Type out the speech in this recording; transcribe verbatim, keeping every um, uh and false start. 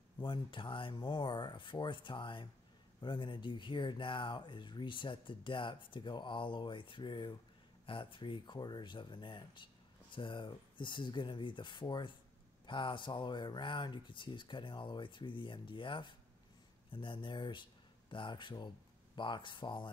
One time more, a fourth time. What I'm gonna do here now is reset the depth to go all the way through at three quarters of an inch. So this is gonna be the fourth pass all the way around. You can see it's cutting all the way through the M D F. And then there's the actual box falling.